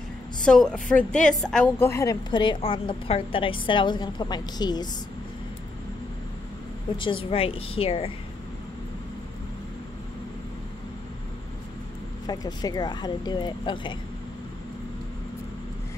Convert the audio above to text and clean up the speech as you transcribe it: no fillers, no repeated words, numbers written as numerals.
So for this, I will go ahead and put it on the part that I said I was going to put my keys, which is right here. If I could figure out how to do it. Okay.